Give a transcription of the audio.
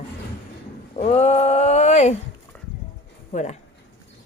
โอ้ย พู้นน่ะ